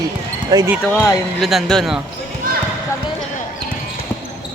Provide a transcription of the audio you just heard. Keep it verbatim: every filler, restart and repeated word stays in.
Ay, dito ka. Yung blue nandun, oh. Sabi.